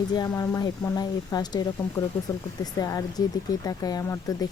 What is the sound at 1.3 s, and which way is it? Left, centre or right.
Speech, left.